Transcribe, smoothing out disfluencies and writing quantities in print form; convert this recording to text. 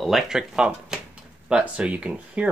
Electric pump. But so you can hear